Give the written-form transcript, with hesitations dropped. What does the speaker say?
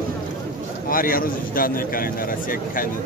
Ҳар як рӯз ждать мекунем дар Россия.